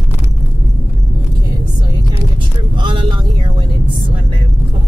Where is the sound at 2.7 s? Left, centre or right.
Centre.